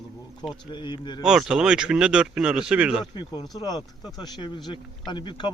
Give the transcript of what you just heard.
Bu kot ve eğimleri vesaire. Ortalama 3000 ile 4000 arası birden. 4000 konutu rahatlıkla taşıyabilecek. Hani bir kaba